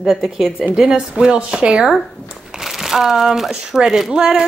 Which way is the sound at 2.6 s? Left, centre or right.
Centre.